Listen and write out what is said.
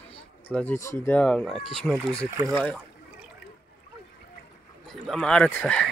Dla dzieci idealna. Jakieś meduzy pływają. Chyba martwe.